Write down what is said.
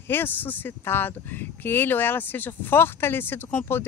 ressuscitado, que ele ou ela seja fortalecido com o poder.